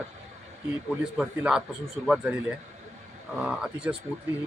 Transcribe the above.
की पोलीस भरतीला आजपासून सुरुवात झालेली आहे. अतिशय स्मूथली ही.